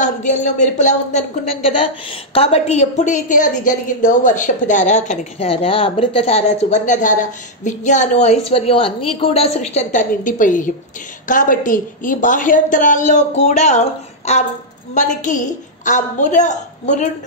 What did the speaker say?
హృదయంలో మెరుపులా ఉందనుకున్నాం కదా. కాబట్టి ఎప్పుడైతే అది జరిగిందో వర్షపుధార, కనకధార, అమృతధార, సువర్ణధార, విజ్ఞానం, ఐశ్వర్యం అన్నీ కూడా సృష్టి అంతా నిండిపోయాయి. కాబట్టి ఈ బాహ్యంతరాల్లో కూడా మనకి ఆ